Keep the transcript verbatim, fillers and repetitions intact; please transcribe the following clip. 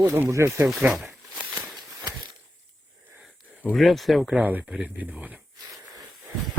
Вже все вкрали. Вже все вкрали перед відводом.